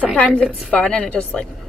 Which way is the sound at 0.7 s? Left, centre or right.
Left.